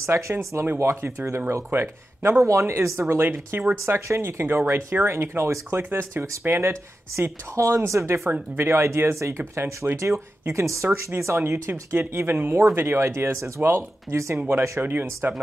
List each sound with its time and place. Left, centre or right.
0.1 s speech: right
1.7 s speech: right
2.4 s speech: right
5.8 s speech: right
14.1 s speech: right
14.5 s speech: right